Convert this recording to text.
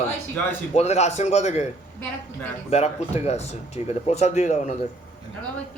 জয় শিব। কোথা থেকে আসছেন? কোথা থেকে? ব্যারাকপুর থেকে। ব্যারাকপুর থেকে আসছেন, ঠিক আছে। প্রসাদ দিয়ে দাও ওনাদের। আর বাবা।